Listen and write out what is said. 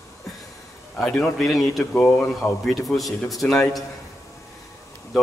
I do not really need to go on how beautiful she looks tonight.